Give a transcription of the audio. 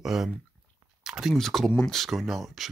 I think it was a couple months ago now, actually.